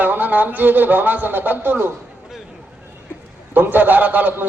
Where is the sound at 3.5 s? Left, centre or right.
Right.